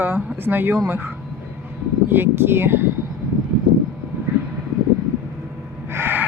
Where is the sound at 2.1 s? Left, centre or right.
Right.